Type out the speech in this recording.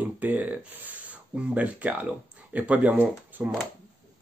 Un bel calo. E poi abbiamo, insomma,